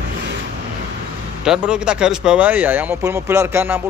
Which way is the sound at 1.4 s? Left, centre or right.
Centre.